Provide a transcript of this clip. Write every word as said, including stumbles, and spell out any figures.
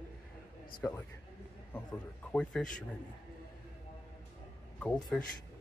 It's got like, oh, those are koi fish or maybe goldfish.